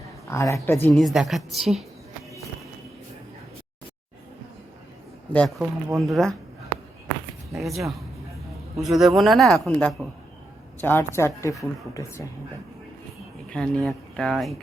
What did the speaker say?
আর একটা জিনিস দেখাচ্ছি, দেখো বন্ধুরা, দেখেছো? পুজো দেবো না না এখন দেখো চারটে ফুল ফুটেছে। এখানে একটা।